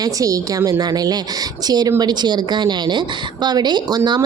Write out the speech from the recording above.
ചെയ്യിക്കാമെന്നാണ് അല്ലേ, ചേരുംപടി ചേർക്കാനാണ്. അപ്പോൾ അവിടെ ഒന്നാമത്തെ